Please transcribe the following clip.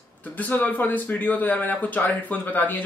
तो this was all for this video. तो यार मैंने आपको 4 हेडफोन्स बता दिए।